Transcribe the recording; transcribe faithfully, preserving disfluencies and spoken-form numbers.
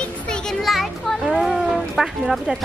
บิ๊กซีกันหลายคน เออไปเดี๋ยวเราไปจ่าย